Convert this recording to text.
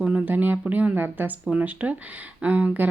Spoon ಧನಿಯಾ ಪುಡಿ, ಒಂದು ಅರ್ಧ ಸ್ಪೂನಷ್ಟು ಗರಂ.